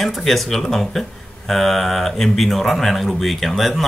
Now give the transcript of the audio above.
അങ്ങനത്തെ കേസുകളിൽ നമുക്ക് MB neuron വേണമെങ്കിൽ ഉപയോഗിക്കാം. അതായത്